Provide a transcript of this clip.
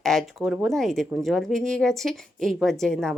Add করব না। এই দেখুন জল বেরিয়ে গেছে। এই পর্যায়ে না।